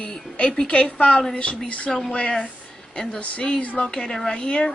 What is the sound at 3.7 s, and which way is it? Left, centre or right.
Speech, centre.